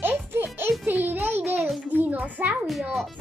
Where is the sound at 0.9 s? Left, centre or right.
Right.